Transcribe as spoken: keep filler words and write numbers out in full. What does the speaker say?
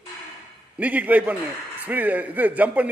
நீ kick try பண்ணு. Speed இது ஜம்ப் பண்ணி.